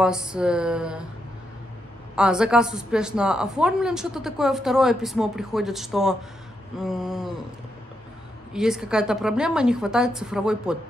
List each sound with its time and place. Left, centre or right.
0.0 s a woman's voice: centre
2.1 s a woman's voice: centre
8.5 s a woman's voice: centre